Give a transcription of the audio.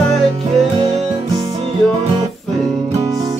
I can see your face.